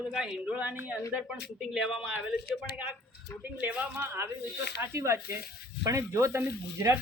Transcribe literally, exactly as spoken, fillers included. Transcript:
આ હિંડોળાની અંદર પણ શૂટિંગ લેવામાં આવેલું છે, પણ આ શૂટિંગ લેવામાં આવેલું એ તો સાચી વાત છે, પણ જો તમે ગુજરાત.